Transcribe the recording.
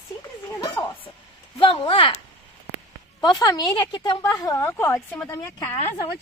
Simplesinha da roça. Vamos lá? Bom, família, aqui tem um barranco, ó, de cima da minha casa, onde